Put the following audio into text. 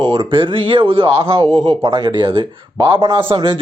ஒரு பெரிய இது ஆஹா ஓஹோ படம் கிடையாது. பாபநாசம் ரேஞ்ச்.